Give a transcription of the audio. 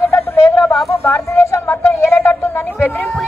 లేదురా బాబు, భారతదేశం మొత్తం ఏలేటట్టుందని బెదిరింపులు.